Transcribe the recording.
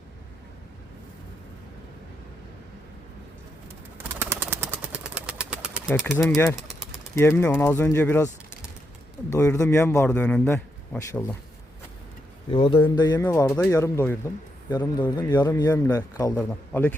Gel kızım gel. Yemli, onu az önce biraz doyurdum. Yem vardı önünde. Maşallah. O da önünde yemi vardı. Yarım doyurdum. Yarım doyurdum. Yarım yemle kaldırdım. Aleyküm.